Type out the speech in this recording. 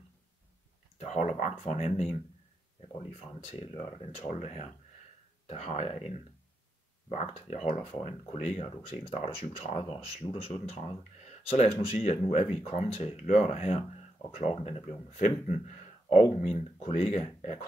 Der holder vagt for en anden en. Jeg går lige frem til lørdag den 12. her. Der har jeg en vagt, jeg holder for en kollega, og du kan se, den starter 7.30 og slutter 17.30. Så lad os nu sige, at nu er vi kommet til lørdag her, og klokken den er blevet 15, og min kollega er